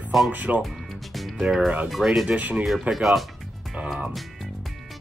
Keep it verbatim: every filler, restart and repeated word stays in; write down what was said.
Functional. They're a great addition to your pickup. Um,